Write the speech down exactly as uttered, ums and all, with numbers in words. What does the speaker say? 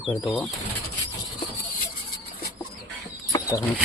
করে দেবো। তখন।